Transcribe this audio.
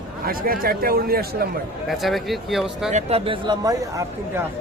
আজকে চারটা করে নিয়ে আসলাম ভাই। বেচা বিক্রির কি অবস্থা? একটা বেচলাম ভাই, আর তিনটা আছে।